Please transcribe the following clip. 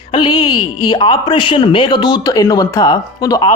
ಅಲ್ಲಿ ಈ ಆಪರೇಷನ್ ಮೇಘದೂತ್ ಎನ್ನುವಂಥ ಒಂದು